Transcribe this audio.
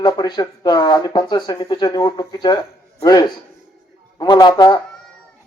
जिल्हा परिषद आणि पंचायत समितीच्या निवडणुकीच्या वेळेस तुम्हाला आता.